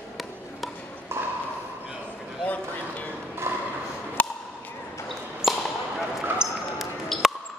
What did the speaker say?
4-3-2.